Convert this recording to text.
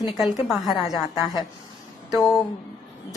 निकल के बाहर आ जाता है। तो।